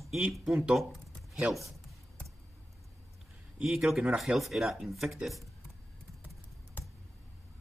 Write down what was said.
i.health. Y creo que no era health, era infected.